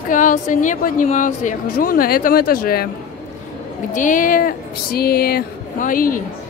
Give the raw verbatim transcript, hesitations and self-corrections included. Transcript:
Спускался, не поднимался. Я хожу на этом этаже. Где все мои?